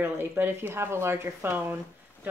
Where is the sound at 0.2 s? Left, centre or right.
Right.